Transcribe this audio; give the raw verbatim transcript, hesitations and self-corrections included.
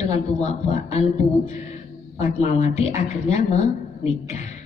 Dengan Bu, Bu Fatmawati akhirnya menikah.